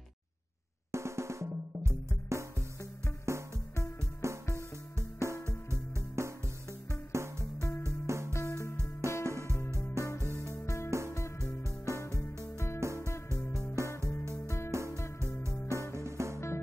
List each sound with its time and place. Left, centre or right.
0.9 s drum: right
3.3 s music: right
8.3 s music: left
9.2 s music: right
10.0 s music: left
10.9 s music: right
11.1 s music: left
11.6 s music: right
12.5 s music: left
13.8 s music: right
16.3 s music: left